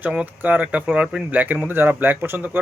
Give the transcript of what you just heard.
চমৎকার একটা floral print ব্ল্যাকের মধ্যে। যারা ব্ল্যাক পছন্দ করেন।